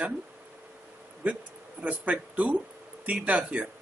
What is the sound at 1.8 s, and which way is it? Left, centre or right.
A man's voice, right.